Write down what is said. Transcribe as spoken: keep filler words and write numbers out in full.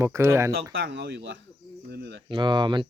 บ่คืออัน ต้องตั้งเอาอีกวะหรือนี่เลย บ่มัน